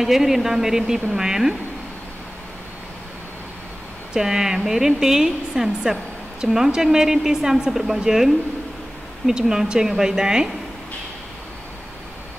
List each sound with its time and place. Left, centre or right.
0.0 s a woman's voice: centre
4.1 s a woman's voice: centre